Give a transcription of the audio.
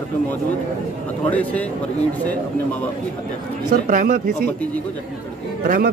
पे मौजूद हथौड़े से और ईंट से अपने माँ बाप की हत्या कर दी। Sir, prima facie भतीजी को जख्मी कर दिया। प्राइमा।